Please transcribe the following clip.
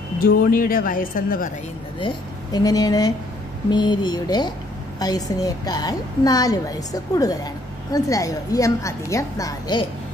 ജോണിയുടെ വയസ്സെന്ന് പറയുന്നത് എങ്ങനെയാണ്? മേരിയുടെ വയസ്സിനേക്കാൾ 4 വയസ്സ് കൂടുതലാണ്. മനസ്സിലായോ? എം അധികം 4.